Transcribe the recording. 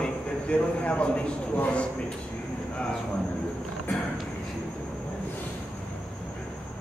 They don't have a link to our webpage.